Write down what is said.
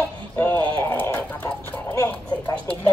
また来たらね、追加していきたい。